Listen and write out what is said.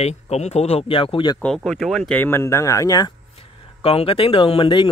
Cũng phụ thuộc vào khu vực của cô chú anh chị mình đang ở nha. Còn cái tuyến đường mình đi.